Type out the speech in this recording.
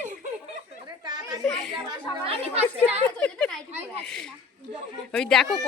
ওই দেখো।